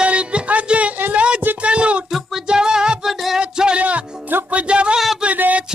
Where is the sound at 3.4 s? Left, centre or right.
Centre.